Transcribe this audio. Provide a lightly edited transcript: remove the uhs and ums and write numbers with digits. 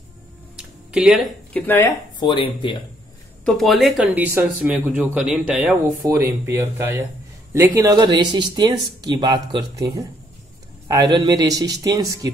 Clear है? कितना आया? 4 एम्पियर। तो पहले कंडीशंस में जो करंट आया वो 4 एम्पियर का आया। लेकिन अगर रेसिस्टेंस की बात करते हैं, आयरन में रेसिस्टेंस।